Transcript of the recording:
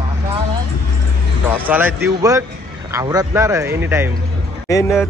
डोसाला देऊ बघ आवरत ना any time. Main.